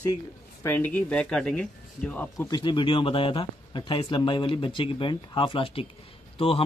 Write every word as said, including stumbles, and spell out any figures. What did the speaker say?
इसी पैंट की बैक काटेंगे जो आपको पिछले वीडियो में बताया था, अट्ठाईस लंबाई वाली बच्चे की pant half elastic. तो हम।